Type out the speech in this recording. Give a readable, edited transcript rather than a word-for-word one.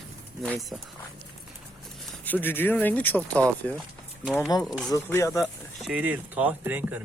Neyse. Şu cücüğün rengi çok tuhaf ya. Normal zırhlı ya da şey değil, tuhaf bir renk vermiş.